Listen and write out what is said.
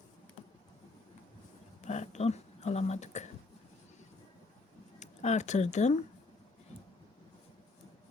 Pardon, alamadık. Artırdım.